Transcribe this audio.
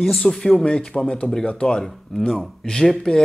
Insulfilm é equipamento obrigatório? Não. GPS